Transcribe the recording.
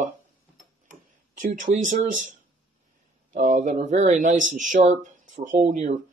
Two tweezers that are very nice and sharp for holding your